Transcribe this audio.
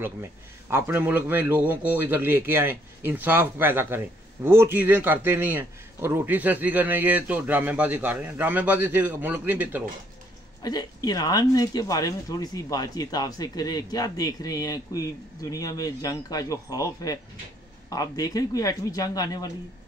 मुल्क में, अपने मुल्क में लोगों को इधर लेके आएँ, इंसाफ पैदा करें, वो चीज़ें करते नहीं हैं। और रोटी सस्ती करने ये तो ड्रामेबाजी कर रहे हैं, ड्रामेबाजी से मुल्क नहीं बेहतर होगा। अच्छा, ईरान के बारे में थोड़ी सी बातचीत आपसे करें, क्या देख रहे हैं? कोई दुनिया में जंग का जो खौफ है, आप देख रहे हैं कोई एटमी जंग आने वाली है?